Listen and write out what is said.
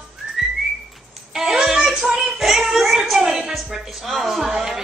And it was my 21st birthday. It was her 21st birthday. She